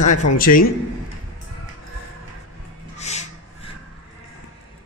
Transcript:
Hai phòng chính.